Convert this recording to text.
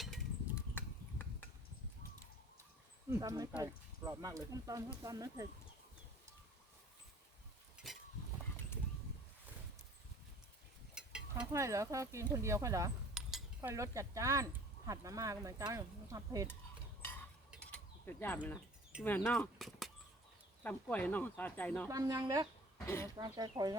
ตำไม่เผ็ด กรอบมากเลย ส้มตำก็ตำไม่เผ็ด ค่อยๆเหรอค่อยกินคนเดียวค่อยเหรอ ค่อยรสจัดจ้าน ผัดมาม่าก็เหมือนกันความเผ็ด จุดยากเลยนะแม่เนาะ ตำกล้วยเนาะสาใจเนาะ ตำยังเด้อตำใจคอย